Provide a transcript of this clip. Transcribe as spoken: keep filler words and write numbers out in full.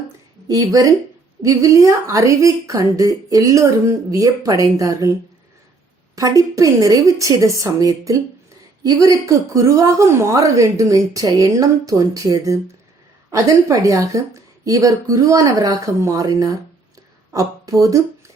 இவரின் விவிலிய அறிவைக் கண்டு எல்லோரும் வியப்படைந்தார்கள். படிப்பை நிறைவு செய்த சமயத்தில் இவருக்கு குருவாக மாற வேண்டும் என்ற எண்ணம் தோன்றியது. அதன்படியாக இவர் குருவானவராக மாறினார். அப்போது.